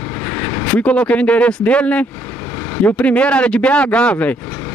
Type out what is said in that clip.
Fui, coloquei o endereço dele, né? E o primeiro era de BH, velho.